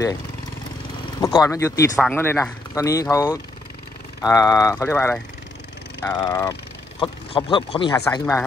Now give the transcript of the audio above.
เมื่อก่อนมันอยู่ติดฝั่งนั่นเลยนะ ตอนนี้เขาเรียกว่าอะไร เขาเพิ่มเขามีหาดทรายขึ้นมาครับ